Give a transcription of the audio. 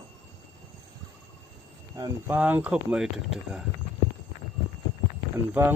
An vang khawp mai tek tek a, an vang.